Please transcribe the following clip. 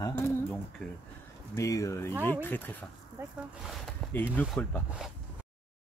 Hein, donc, mais il est très très fin. D'accord. Et il ne colle pas.